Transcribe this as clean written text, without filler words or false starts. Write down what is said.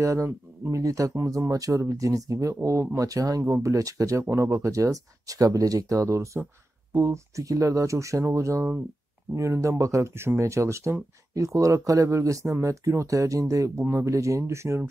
Yarın milli takımımızın maçı var bildiğiniz gibi. O maça hangi 11'le çıkacak ona bakacağız. Çıkabilecek daha doğrusu. Bu fikirler daha çok Şenol Hoca'nın yönünden bakarak düşünmeye çalıştım. İlk olarak kale bölgesinde Mert Günok tercihinde bulunabileceğini düşünüyorum.